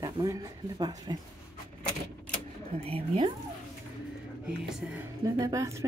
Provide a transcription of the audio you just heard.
That mine in the bathroom. And here we are. Here's another bathroom.